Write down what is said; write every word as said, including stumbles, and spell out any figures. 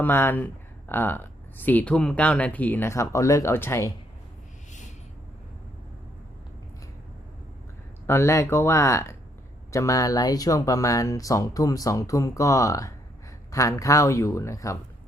มาณ สี่ทุ่มเก้านาทีนะครับ เอาเลิกเอาชัย ตอนแรกก็ว่า จะมาไลฟ์ช่วงประมาณสองทุ่มสองทุ่มก็ ทานข้าวอยู่นะครับ